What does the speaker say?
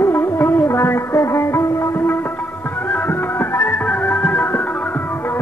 वास हरी.